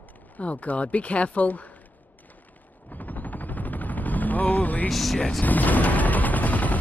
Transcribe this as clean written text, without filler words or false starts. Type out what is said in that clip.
Oh God, be careful. Holy shit.